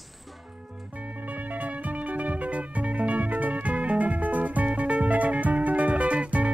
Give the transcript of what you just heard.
(no speech)